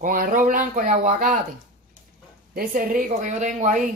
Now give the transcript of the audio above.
Con arroz blanco y aguacate. De ese rico que yo tengo ahí.